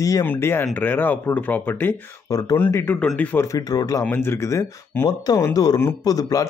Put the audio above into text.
CMDA and RERA approved property. ஒரு 20 to 24 feet ரோட்டில் அமைஞ்சிருக்குது. மொத்தம் வந்து ஒரு 30 பிளாட்.